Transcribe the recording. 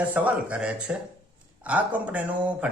સવાલ કરે છે. આ કંપનીનું.